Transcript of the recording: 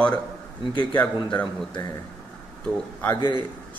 और इनके क्या गुणधर्म होते हैं। तो आगे।